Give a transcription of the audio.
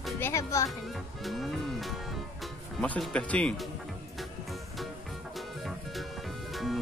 Bebê reborn. Mostra de pertinho.